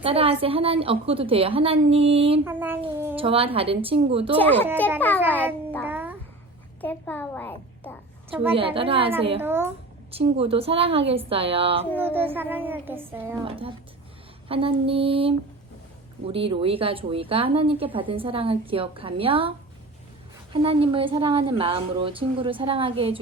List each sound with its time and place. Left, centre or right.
0.0 s speech: centre
2.4 s speech: centre
4.4 s a child's voice: centre
5.8 s a sound: centre
6.8 s a child's voice: centre
8.5 s speech: centre
9.4 s speech: centre
10.1 s speech: centre
11.9 s speech: centre